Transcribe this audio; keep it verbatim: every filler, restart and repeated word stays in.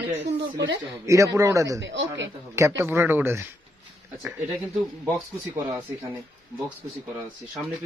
সুন্দর করে এটা পুরো উড়া দেন। ওকে, ক্যাপটা পুরোটা উড়া দেন। আচ্ছা, এটা কিন্তু বক্স কুচি করা আছে, এখানে বক্স কুচি করা আছে সামনে।